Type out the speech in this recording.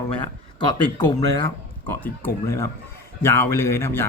ไหมฮะเกาะติดกลุ่มเลยนะครับ เกาะติดกลุ่มเลยนะครับ ยาวไปเลยนะครับยาว